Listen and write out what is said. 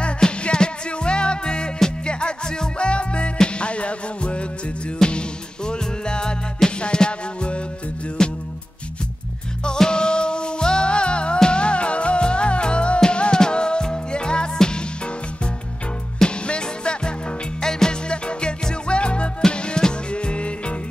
Can't you help me? Can't you help me? I have work to do. Oh Lord, yes, I have work to do. Oh, oh, yes. Mister, hey, mister, can't you help me, please? Yeah.